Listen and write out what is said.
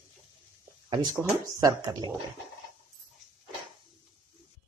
अब इसको हम सर्व कर लेंगे।